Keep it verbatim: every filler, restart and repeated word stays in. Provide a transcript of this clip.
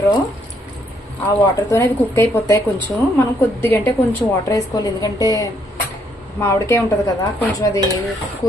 ఆ వాటర్తోనే అవి కుక్ అయిపోతాయి. కొంచెం మనం కొద్దిగా అంటే కొంచెం వాటర్ వేసుకోవాలి, ఎందుకంటే మామిడికాయ ఉంటుంది కదా, కొంచెం అది.